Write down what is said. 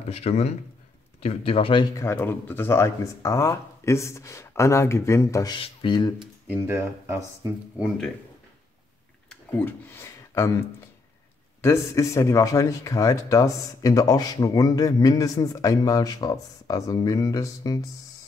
Bestimmen. Die Wahrscheinlichkeit oder das Ereignis A ist, Anna gewinnt das Spiel in der ersten Runde. Gut. Das ist ja die Wahrscheinlichkeit, dass in der ersten Runde mindestens einmal schwarz, also mindestens